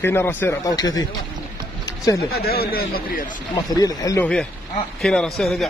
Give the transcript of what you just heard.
كاين الراسير عطاو 30 سهلة. هذا هو ال matériel. ال matériel حلوة فيه. كاين راسير هذه.